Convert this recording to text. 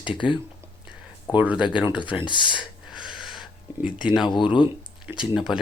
District Koduru దగ్గర ఉంటుంది friends. ఇది నా ఊరు, చిన్న పల్లె.